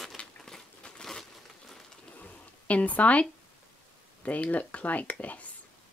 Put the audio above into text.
Inside, they look like this.